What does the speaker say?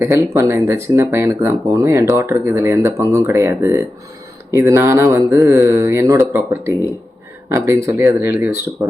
Help பண்ண இந்த சின்ன பையனுக்கு தான் போகணும், என் டாட்டருக்கு இதில் எந்த பங்கும் கிடையாது, இது நானாக வந்து என்னோடய ப்ராப்பர்ட்டி அப்படின்னு சொல்லி அதில் எழுதி வச்சுட்டு போகிறாங்க.